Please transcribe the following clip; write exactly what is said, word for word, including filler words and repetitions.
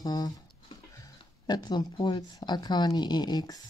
Jetzt Impuls, Arkani E X.